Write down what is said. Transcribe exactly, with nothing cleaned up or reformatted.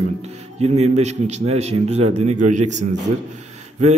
yirmi yirmi beş gün içinde her şeyin düzeldiğini göreceksinizdir. Ve